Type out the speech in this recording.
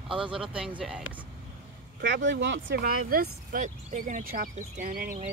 All those little things are eggs. Probably won't survive this, but they're gonna chop this down anyway.